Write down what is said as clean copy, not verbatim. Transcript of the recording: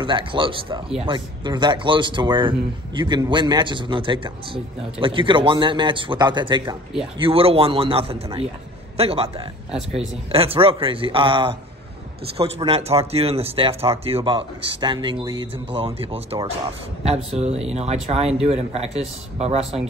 That close, though. Yes. Like, they're that close to where you can win matches with no takedowns. With no takedowns. Like, you could have won that match without that takedown. Yeah. You would have won 1-0 tonight. Yeah. Think about that. That's crazy. That's real crazy. Does Coach Burnett talk to you and the staff talk to you about extending leads and blowing people's doors off? Absolutely. You know, I try and do it in practice, but wrestling